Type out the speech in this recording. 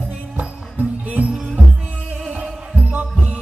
สิ้น อินทรีย์ก็เพี